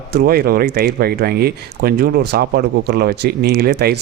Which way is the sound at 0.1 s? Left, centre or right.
Right.